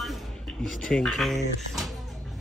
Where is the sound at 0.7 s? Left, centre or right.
Centre.